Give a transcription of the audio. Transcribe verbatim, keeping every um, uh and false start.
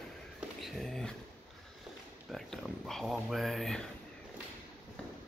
Okay, back down the hallway.